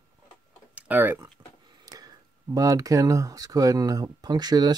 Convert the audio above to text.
Alright, Bodkin, let's go ahead and puncture this.